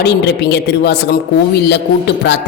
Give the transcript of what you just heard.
பாடின்னு இருப்பீங்க திருவாசகம், கோவிலில் கூட்டு பிரார்த்தனை.